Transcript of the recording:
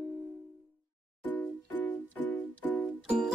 (no speech)